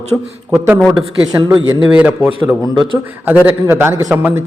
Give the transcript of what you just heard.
కొత్త నోటిఫికేషన్లు ఎన్ని వేల పోస్టులు ఉండొచ్చు, అదే రకంగా దానికి సంబంధించి.